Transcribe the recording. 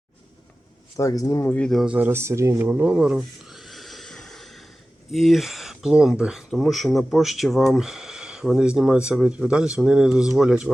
Так, зніму відео зараз серійного номеру і пломби, тому що на пошті вам вони знімають з себе відповідальність, вони не дозволять.